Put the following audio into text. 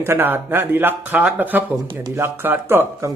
ขนาดนะ deluxe class นะครับผมเนี่ย deluxe class ก็กลาง